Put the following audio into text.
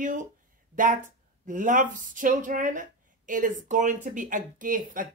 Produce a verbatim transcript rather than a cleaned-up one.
You that loves children, it is going to be a gift, a